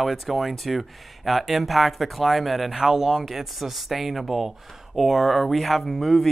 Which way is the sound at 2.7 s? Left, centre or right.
Centre.